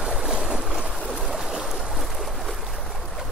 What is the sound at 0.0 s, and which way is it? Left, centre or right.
Boat, centre.